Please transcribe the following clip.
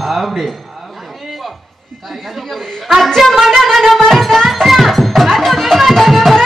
அப்படி. அச்ச மடனன மறந்தாச்சா.